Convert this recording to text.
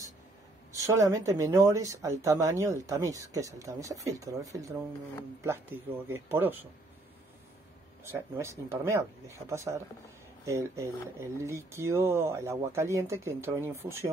Solamente menores al tamaño del tamiz. ¿Qué es el tamiz? El filtro, un plástico que es poroso. O sea, no es impermeable, deja pasar el líquido, el agua caliente que entró en infusión.